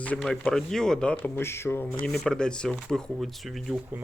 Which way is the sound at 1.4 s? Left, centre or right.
Left.